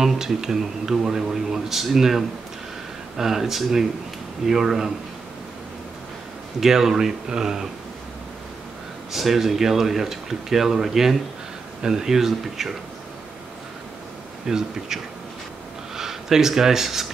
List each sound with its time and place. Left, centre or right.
0.0 s speech: centre
6.6 s speech: centre
9.1 s speech: centre
14.5 s speech: centre
16.0 s speech: centre